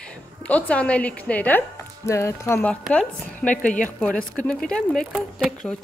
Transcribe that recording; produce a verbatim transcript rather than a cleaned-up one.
Օծանելիքները տղամարդկանց, մեկը եղբորս կնվիրեմ, մեկը տեքրոջ։